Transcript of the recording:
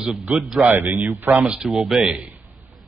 Of good driving you promise to obey.